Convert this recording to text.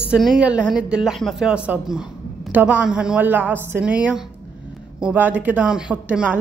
الصينية اللي هندي اللحمة فيها صدمة. طبعا هنولع على الصينية، وبعد كده هنحط معلقة.